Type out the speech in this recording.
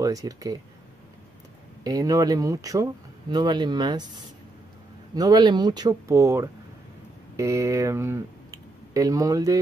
Puedo decir que no vale mucho, no vale más, no vale mucho por el molde.